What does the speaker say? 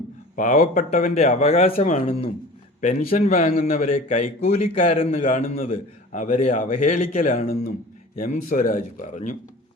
പാവപ്പെട്ടവന്റെ അവകാശമാണെന്നും പെൻഷൻ വാങ്ങുന്നവരെ കൈക്കൂലിക്കാരെന്ന് കാണുന്നത് അവരെ അവഹേളിക്കലാണെന്നും എം സ്വരാജ് പറഞ്ഞു.